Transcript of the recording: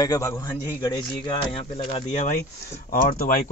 भगवान जी गणेश जी का यहाँ पे लगा दिया भाई। और तो भाई।